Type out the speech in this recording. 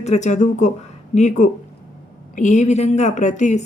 చదువుకో. నీకు ఏ విధంగా ప్రతి.